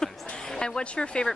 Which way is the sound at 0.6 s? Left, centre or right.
Left.